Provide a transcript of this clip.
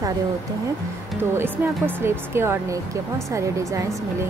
सारे होते हैं। तो इसमें आपको स्लीव्स के और नेक के बहुत सारे डिज़ाइंस मिलेंगे।